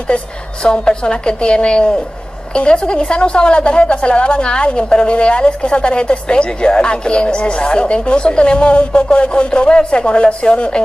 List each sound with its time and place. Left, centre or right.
0.1 s a woman's voice: centre